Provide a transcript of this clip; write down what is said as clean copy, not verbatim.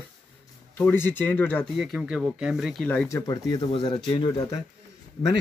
थोड़ी सी चेंज हो जाती है क्योंकि वो कैमरे की लाइट जब पड़ती है तो वो ज़रा चेंज हो जाता है। मैंने।